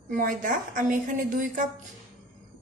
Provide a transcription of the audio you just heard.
ময়দা। আমি এখানে 2 কাপ।